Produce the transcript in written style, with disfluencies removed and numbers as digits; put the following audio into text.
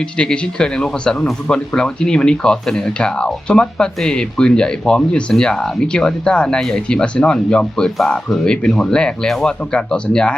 ที่เด็กกันเช่นเคยในโลกข่าวสารลูกหนังฟุตบอลที่คุณแล้วที่นี่วันนี้ขอเสนอข่าวโทมัสปาเต้ปืนใหญ่พร้อมยื่นสัญญา มิเกลอาร์เตต้านายใหญ่ทีมอาร์เซนอลยอมเปิดปากเผยเป็นหนแรกแล้วว่าต้องการต่อสัญญา